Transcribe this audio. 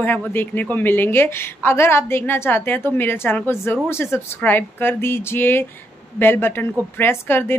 है वो देखने को मिलेंगे। अगर आप देखना चाहते हैं तो मेरे चैनल को ज़रूर से सब्सक्राइब कर दीजिए, बेल बटन को प्रेस कर देना।